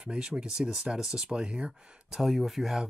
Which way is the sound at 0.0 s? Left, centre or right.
Centre.